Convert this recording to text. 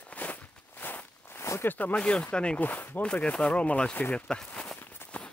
Oikeastaan mäkin olen sitä niin kuin monta kertaa roomalaiskirjettä.